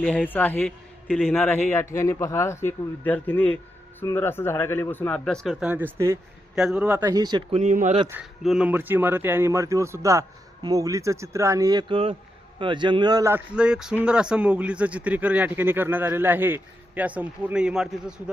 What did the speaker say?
लिहायचं आहे ते लिहिणार आहे. या ठिकाणी पहा, एक विद्यार्थिनी सुंदर असं झाडाखाली बसून अभ्यास करताना दिसते. त्याचबरोबर आता ही षटकोनी इमारत 2 नंबरची इमारत आहे आणि इमारतीवर सुद्धा मोगलीचं चित्र आणि एक जंगलातलं एक सुंदर असं मोगलीचं चित्रीकरण या ठिकाणी करण्यात आलेलं आहे. या संपूर्ण इमारतीचं सुद्धा.